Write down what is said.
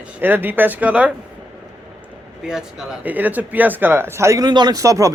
এটা deep ash colour, পেঁয়াজ colour. এটা হচ্ছে পেঁয়াজ কালার। শাড়িগুলো কিন্তু অনেক সফট হবে।